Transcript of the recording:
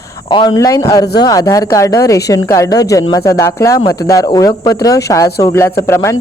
Online अर्ज, आधार card, ration card, जन्माचा दाखला, मतदार ओळखपत्र, शाळा सोडल्याचं प्रमाण.